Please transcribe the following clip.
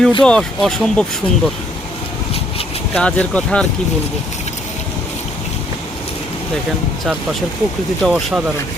ভিউটা অসম্ভব সুন্দর, কাজের কথা আর কি বলবো। দেখেন চারপাশের প্রকৃতিটা অসাধারণ।